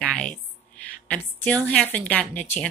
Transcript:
Guys. I still haven't gotten a chance.